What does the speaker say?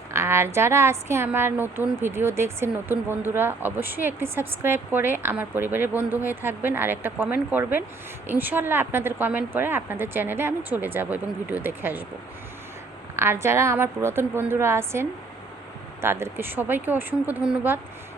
আর যারা আজকে আমার নতুন ভিডিও দেখছেন, নতুন বন্ধুরা, অবশ্যই একটি সাবস্ক্রাইব করে আমার পরিবারের বন্ধু হয়ে থাকবেন আর একটা কমেন্ট করবেন। ইনশাল্লাহ আপনাদের কমেন্ট পরে আপনাদের চ্যানেলে আমি চলে যাব এবং ভিডিও দেখে আসব। আর যারা আমার পুরাতন বন্ধুরা আছেন তাদেরকে সবাইকে অসংখ্য ধন্যবাদ।